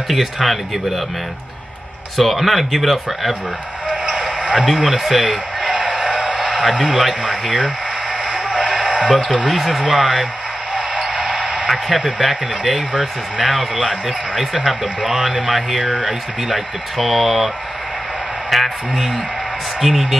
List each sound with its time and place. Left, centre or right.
0.1 s a man's voice: centre
2.1 s a man's voice: centre
4.4 s a sound: right
4.7 s speech: centre
5.7 s music: right
6.8 s speech: centre
7.2 s speech: right
8.5 s sheep: centre
9.5 s a man's voice: centre
9.8 s speech: centre
11.1 s a sound: right
11.6 s a man's voice: centre
15.8 s a man's voice: centre
18.5 s a man's voice: centre